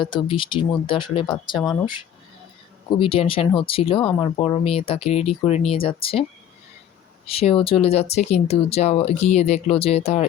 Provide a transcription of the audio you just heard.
তো বৃষ্টির মধ্যে আসলে বাচ্চা মানুষ, খুবই টেনশন হচ্ছিল। আমার বড় মেয়ে তাকে রেডি করে নিয়ে যাচ্ছে, সেও চলে যাচ্ছে, কিন্তু গিয়ে দেখলো যে তার